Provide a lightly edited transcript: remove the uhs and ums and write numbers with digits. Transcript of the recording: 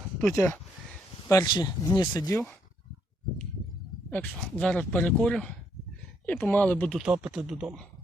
Тут я перші дні сидів. Так що зараз перекурю і помалу буду топати додому.